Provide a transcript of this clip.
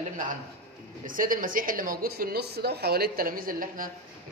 اتكلمنا عنه. السيد المسيح اللي موجود في النص ده وحواليه التلاميذ اللي إحنا.